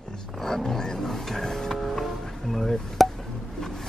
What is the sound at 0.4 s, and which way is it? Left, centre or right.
Roaring cats, centre.